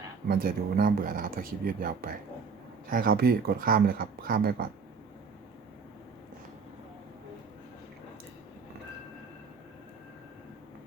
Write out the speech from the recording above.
มันจะดูน่าเบื่อนะครับถ้าคลิปยืดยาวไป ใช่ครับพี่กดข้ามเลยครับ ข้ามไปก่อน